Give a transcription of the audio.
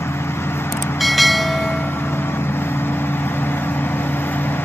(no speech)